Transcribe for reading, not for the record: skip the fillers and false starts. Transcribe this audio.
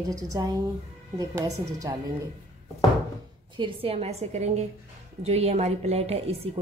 जच जाएंगे, देखो ऐसे जचा लेंगे। फिर से हम ऐसे करेंगे, जो ये हमारी प्लेट है इसी को।